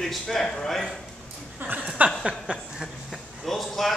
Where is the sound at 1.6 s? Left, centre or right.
Right.